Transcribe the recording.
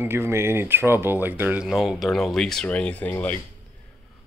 Give me any trouble, like there are no leaks or anything. Like.